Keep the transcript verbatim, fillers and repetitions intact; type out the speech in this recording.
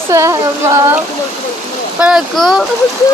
Sama. Aku.